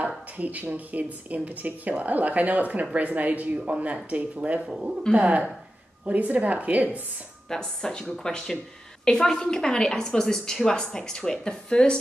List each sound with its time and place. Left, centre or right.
0.4 s speech: right
4.6 s speech: centre
5.1 s speech: right
7.4 s a woman's voice: centre